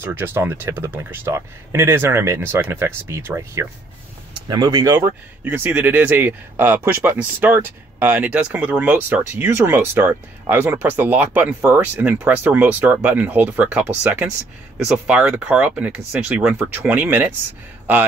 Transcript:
Or just on the tip of the blinker stalk. And it is intermittent, so I can affect speeds right here. Now moving over, you can see that it is a push button start, and it does come with a remote start. To use remote start, I always want to press the lock button first and then press the remote start button and hold it for a couple seconds. This will fire the car up and it can essentially run for 20 minutes.